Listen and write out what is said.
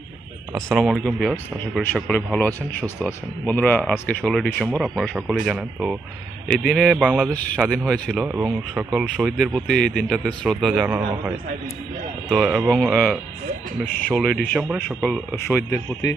আসসালামু আলাইকুম ভিউয়ার্স, আশা করি সকলে ভালো আছেন, সুস্থ আছেন। বন্ধুরা, আজকে 16ই ডিসেম্বর, আপনারা সকলেই জানেন। তো এই দিনে বাংলাদেশ স্বাধীন হয়েছিল এবং সকল শহীদদের প্রতি এই দিনটাতে শ্রদ্ধা জানানো হয়। তো এবং 16ই ডিসেম্বরে সকল শহীদদের প্রতি।